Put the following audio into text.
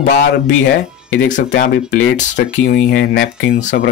बार भी है, ये देख सकते हैं आप, ये प्लेट्स रखी हुई हैं, नैपकिन सब।